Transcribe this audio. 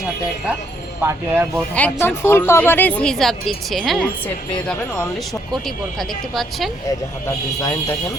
সাথে একটা party wear বোরখা। একদম ফুল কভারেজ হিজাব দিচ্ছে, হ্যাঁ। ফুল সেট পেয়ে যাবেন অনলি। কোটি বোরখা দেখতে পাচ্ছেন। এই যে হাতার ডিজাইন দেখেন।